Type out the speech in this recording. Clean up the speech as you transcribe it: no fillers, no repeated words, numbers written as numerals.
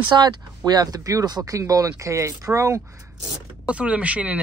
Inside, we have the beautiful Kingbolen K8 Pro. Go through the machine in a